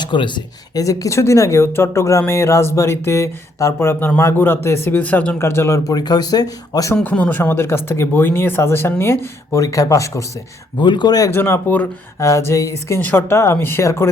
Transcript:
করেছি। এই যে কিছুদিন আগেও চট্টগ্রামে, রাজবাড়িতে, তারপরে আপনার মাগুরাতে সিভিল সার্জন কার্যালয়ের পরীক্ষা হয়েছে। অসংখ্য মানুষ আমাদের কাছ থেকে বই নিয়ে, সাজেশান নিয়ে পরীক্ষায় পাশ করছে। ভুল করে একজন আপুর যে স্ক্রিনশটটা আমি শেয়ার করে।